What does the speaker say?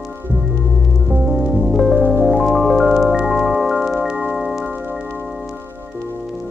(no speech)